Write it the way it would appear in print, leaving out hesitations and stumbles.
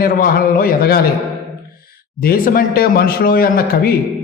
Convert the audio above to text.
నిర్వహణలో ఎదగాలి. దేశమంటే మనుషులు అన్న కవి.